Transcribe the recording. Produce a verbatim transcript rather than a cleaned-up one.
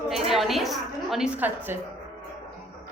এই যে anise, anise খাচ্ছে।